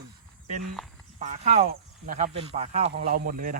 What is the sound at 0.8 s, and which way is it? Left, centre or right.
Speech, centre.